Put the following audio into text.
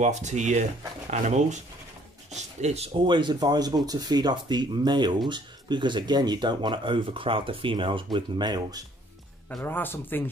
Off to your animals. It's always advisable to feed off the males because, again, you don't want to overcrowd the females with the males. Now, there are some things